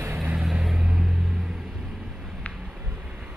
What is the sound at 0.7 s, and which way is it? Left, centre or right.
Vehicle, right.